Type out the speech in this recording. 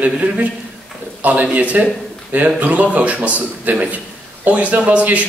Bir aleniyete veya duruma kavuşması demek. O yüzden vazgeçmiyor.